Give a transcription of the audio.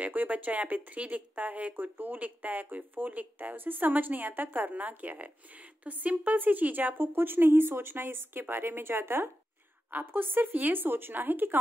कोई बच्चा यहाँ पे 3 लिखता है, कोई 2 लिखता है, कोई 4 लिखता है, उसे समझ नहीं आता करना क्या है। तो सिंपल सी चीज़ है, आपको कुछ नहीं सोचना इसके बारे में ज़्यादा, आपको सिर्फ ये सोचना है कि।